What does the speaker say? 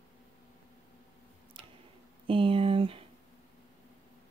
And